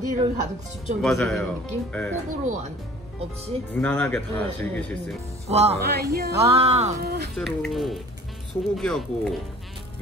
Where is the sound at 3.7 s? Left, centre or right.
Centre.